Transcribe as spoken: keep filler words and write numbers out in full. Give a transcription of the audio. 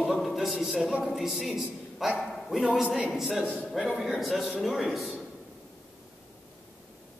Looked at this, he said, look at these seeds. I, we know his name. It says, right over here, it says Fanourios.